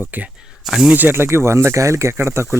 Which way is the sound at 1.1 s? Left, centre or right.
Right.